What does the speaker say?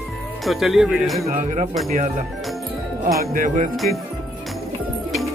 तो चलिए वीडियो। घाघरा पटियाला, आग देखो इसकी।